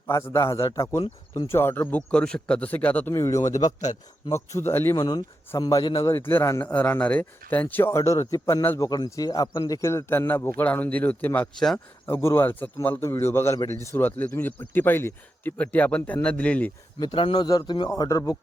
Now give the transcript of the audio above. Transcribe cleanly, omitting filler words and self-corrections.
5-10 हजार टाकून तुमची ऑर्डर बुक करू शकता. जसं की आता तुम्ही व्हिडिओमध्ये बघतायत, मकसूद अली म्हणून संभाजीनगर इथले राहणारे, त्यांची ऑर्डर होती 50 बोकडांची. आपण देखील त्यांना बोकड आणून दिले होते मागच्या गुरुवारचा. तुम्हाला तो व्हिडिओ बघायला भेटेल. जी सुरुवातीला तुम्ही जी पट्टी पाहिली, ती पट्टी आपण त्यांना दिलेली. मित्रांनो, जर तुम्ही ऑर्डर बुक